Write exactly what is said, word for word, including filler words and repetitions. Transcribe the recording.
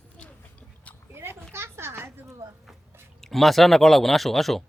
মাছ রান্না করা লাগবে না, আসো আসো।